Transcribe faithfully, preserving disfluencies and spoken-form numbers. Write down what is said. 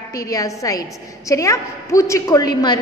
பாக்டீரியாசைட்ஸ். சரியா? பூச்சிக்கொல்லி மருந்து.